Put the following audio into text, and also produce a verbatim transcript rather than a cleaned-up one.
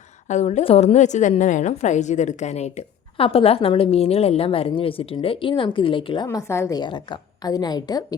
അതുകൊണ്ട് തുറന്ന് വെച്ച് തന്നെ വേണം ഫ്രൈ ചെയ്തെടുക്കാനായിട്ട്. അപ്പോൾ ദാ നമ്മുടെ മീനുകളെല്ലാം വരഞ്ഞ് വെച്ചിട്ടുണ്ട്. ഇനി നമുക്കിതിലേക്കുള്ള മസാല തയ്യാറാക്കാം. അതിനായിട്ട്.